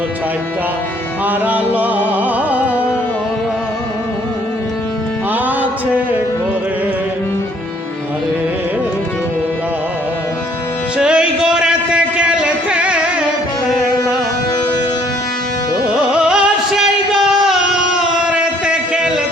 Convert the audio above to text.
চারটা আড়াল আছে ঘরে আরে জোড়া, সেই গড়েতে খেলতে খেলা, ও সেই গড়েতে খেলতে।